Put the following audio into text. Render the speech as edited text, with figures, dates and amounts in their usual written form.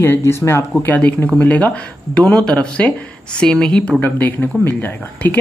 है जिसमें आपको क्या देखने को मिलेगा, दोनों तरफ से सेम ही प्रोडक्ट देखने को मिल जाएगा, ठीक है।